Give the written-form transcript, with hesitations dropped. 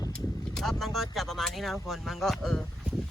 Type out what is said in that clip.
ครับมันก็จะประมาณนี้นะทุกคนมันก็เออ